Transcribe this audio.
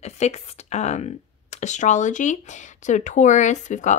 Fixed astrology. So Taurus, we've got